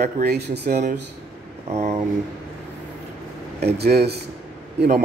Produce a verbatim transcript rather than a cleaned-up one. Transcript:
Recreation centers, um, and just, you know,